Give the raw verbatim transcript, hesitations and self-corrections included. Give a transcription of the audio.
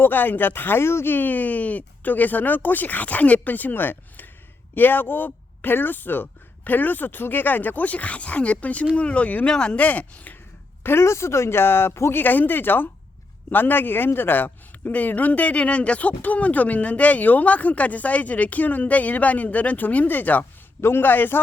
가 이제 다육이 쪽에서는 꽃이 가장 예쁜 식물. 얘하고 벨루스, 벨루스 두 개가 이제 꽃이 가장 예쁜 식물로 유명한데, 벨루스도 이제 보기가 힘들죠. 만나기가 힘들어요. 근데 이 룬데리는 이제 소품은 좀 있는데 요만큼까지 사이즈를 키우는데 일반인들은 좀 힘들죠. 농가에서.